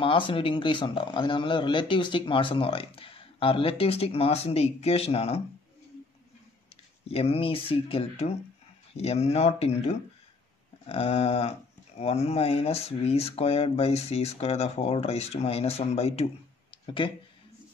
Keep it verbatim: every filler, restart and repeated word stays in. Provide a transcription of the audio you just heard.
മാസിനൊരു increase ഉണ്ടാവും. അതിനെ നമ്മൾ റിലേറ്റിവിസ്റ്റിക് മാസ് എന്ന് പറയും. ആ relativistic മാസിന്റെ ഇക്വേഷനാണ് M is equal to M naught into one minus v squared by c square the whole raise to minus one by two. Okay.